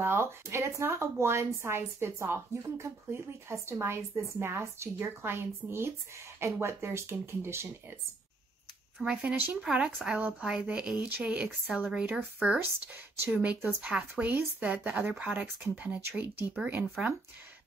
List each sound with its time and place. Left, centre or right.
0.0 s speech: right
9.0 s speech: centre